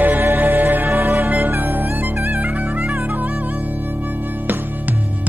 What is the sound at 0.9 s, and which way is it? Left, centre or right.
Music, right.